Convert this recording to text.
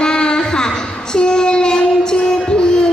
นาค่ะ ชื่อเล่นชื่อพี่